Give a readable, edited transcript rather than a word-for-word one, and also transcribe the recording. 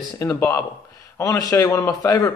In the Bible. I want to show you one of my favorite